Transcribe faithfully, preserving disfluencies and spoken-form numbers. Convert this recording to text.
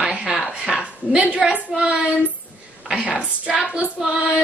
I have half mid-dress ones, I have strapless ones.